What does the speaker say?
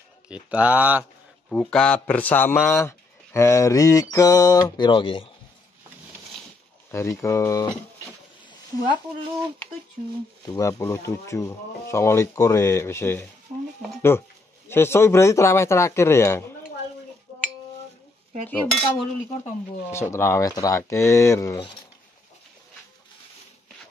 Kita buka bersama hari ke piro iki? Hari ke 27. 27. 29 ya wis. Loh, sesuk berarti terawih terakhir ya. Berarti ya buka 28 tombo. Besok terawih terakhir.